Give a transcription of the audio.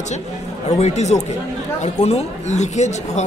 আছে আর wait is okay, আর কোনো leakage.